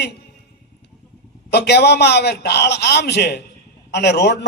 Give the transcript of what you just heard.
તો કહેવામાં આવે ઢાળ આમ છે અને રોડનો.